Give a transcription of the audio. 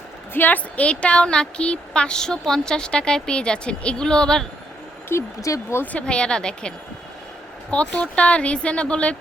Viewers, এটাও নাকি 550 টাকায় পেয়ে যাচ্ছেন। এগুলো আবার কি যে বলছে ভাইয়ারা দেখেন, কতটা রিজনেবলে।